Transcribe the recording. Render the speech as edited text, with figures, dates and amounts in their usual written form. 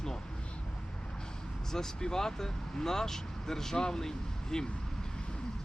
Заспівати наш державний гімн.